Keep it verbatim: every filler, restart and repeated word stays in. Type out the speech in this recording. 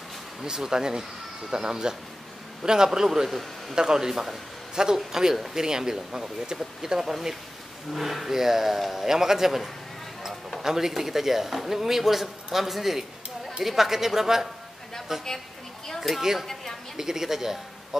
Ini sultannya nih, Sultan Hamzah. Udah nggak perlu bro itu. Ntar kalau udah dimakan. Satu, ambil piringnya, ambil mangkok ya cepet. Kita delapan menit. Ya, yang makan siapa nih? Ambil dikit-dikit aja. Ini mie boleh ngambil sendiri. Boleh. Jadi paketnya berapa? Ada paket kerikil, kerikil, sama paket yamin. Dikit-dikit aja.